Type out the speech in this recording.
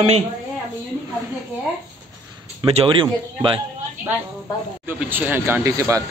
Mummy मैं जा रही हूँ, बाय। बाय। तो पीछे हैं आंटी से बात।